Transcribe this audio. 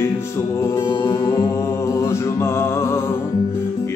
Сложно.